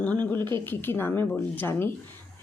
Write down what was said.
বন্ধনীগুলিকে কী কী নামে জানি?